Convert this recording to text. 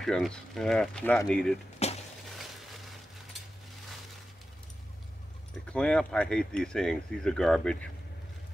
Yeah, not needed. A clamp, I hate these things. These are garbage.